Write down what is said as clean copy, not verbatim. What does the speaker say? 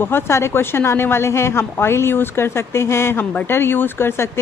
बहुत सारे क्वेश्चन आने वाले हैं। हम ऑयल यूज़ कर सकते हैं, हम बटर यूज़ कर सकते।